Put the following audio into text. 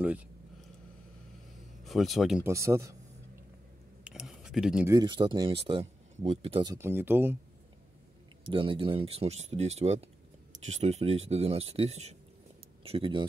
Volkswagen Passat. В передней двери штатные места. Будет питаться от магнитолы. Данной динамики с мощностью 110 Вт. Частотой 110 до 12 тысяч. Чуйка.